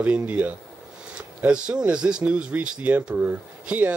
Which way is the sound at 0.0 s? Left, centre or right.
Centre.